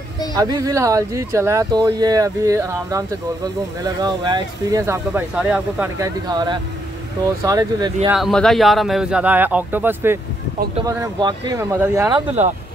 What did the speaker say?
अभी फ़िलहाल जी चला है तो ये अभी आराम आराम से गोल गोल घूमने लगा हुआ है। एक्सपीरियंस आपका भाई सारे आपको करके दिखा रहा है। तो सारे झूले लिए हैं, मज़ा यार हमें ज़्यादा आया ऑक्टोपस पे। ऑक्टोपस ने वाकई में मज़ा दिया है ना अब्दुल्ला।